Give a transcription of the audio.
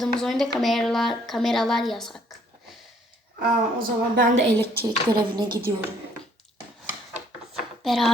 Oyunda kameralar yasak. Aa, o zaman ben de elektrik görevine gidiyorum. Beraber.